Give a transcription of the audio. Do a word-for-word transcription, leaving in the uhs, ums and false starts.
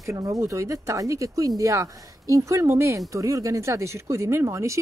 Che non ho avuto i dettagli, che quindi ha in quel momento riorganizzato i circuiti mnemonici.